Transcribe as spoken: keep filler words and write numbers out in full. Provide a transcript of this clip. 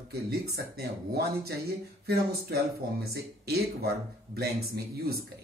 के लिख सकते हैं वो आनी चाहिए। फिर हम उस ट्वेल्व फॉर्म में से एक वर्ब ब्लैंक्स में यूज करेंगे।